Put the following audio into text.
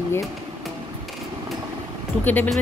2 के टेबल में।